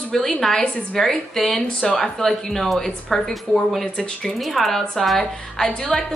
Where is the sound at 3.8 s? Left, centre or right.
Left.